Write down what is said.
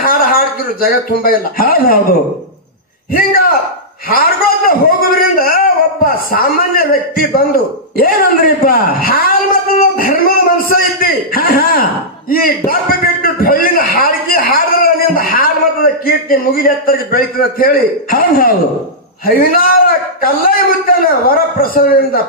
ಹಾಡು ಹಾಡ್ತಿದ್ರು ಜಗತ್ ತುಂಬ ಇಲ್ಲ. ಹೌದು ಹೌದು. ಹಿಂಗ ಹಾಡ್ಕೋತ ಹೋಗುದ್ರಿಂದ ಒಬ್ಬ ಸಾಮಾನ್ಯ ವ್ಯಕ್ತಿ ಬಂದು ಏನಂದ್ರಿಪ್ಪ? ಹಾಲ್ ಮತದ ಧರ್ಮದ ಮನುಷ್ಯ ಇದ್ದಿ, ಈ ಡಬ್ಬ ಬಿಟ್ಟು ಡೊಳ್ಳಿನ ಹಾಡಿಗೆ ಹಾಡಿದ್ರೆ ನಿಂದ ಹಾಲ್ ಮತದ ಕೀರ್ತಿ ಮುಗಿದೆತ್ತರಿಗೆ ಬೆಳೀತದ ಅಂತ ಹೇಳಿ. ಹೌದು ಹೌದು. ಹೈನಾಳ ಕಲ್ಲೈ ಮುತ್ತನ ವರ ಪ್ರಸನ್ನದಿಂದ.